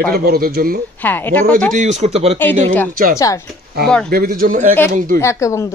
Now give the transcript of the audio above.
এটা বড়দের জন্য। হ্যাঁ, এটা বড়রা দুইটাই ইউজ করতে পারে, 3 এবং 4। আর বেবিদের জন্য 1 এবং 2। 1 এবং 2।